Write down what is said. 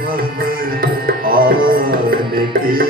आन की।